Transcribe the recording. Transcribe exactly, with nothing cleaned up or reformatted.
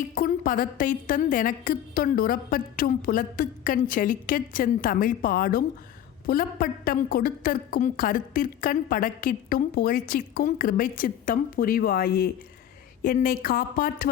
குன் பதத்தைத்தந் தெனக்குத்தொண் டுறப்பற்றும் புலத்துக்கண் செழிக்கச் செந்தமிழ் பாடும் புலப்பட்டம் கொடுத்தற்கும் கருத்திற்கண் படக்கிட்டும் புகழ்ச்சிக்குங் கிருபைச்சித்தம் புரிவாயே. என்னை காப்பாற்றுவ.